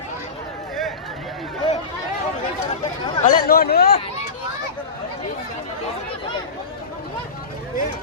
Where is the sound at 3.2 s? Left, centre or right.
Left.